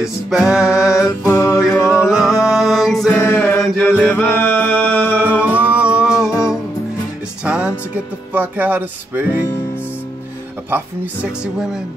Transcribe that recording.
It's bad for your lungs and your liver. Oh, it's time to get the fuck out of space. Apart from you sexy women.